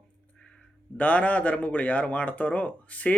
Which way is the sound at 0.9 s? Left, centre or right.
Left.